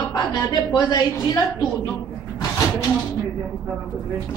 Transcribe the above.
Apagar depois, aí tira tudo. Um exemplo para nossa.